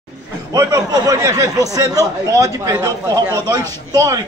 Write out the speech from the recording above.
Oi, meu povo, oi, minha gente, você não pode perder o Forró Bodó histórico.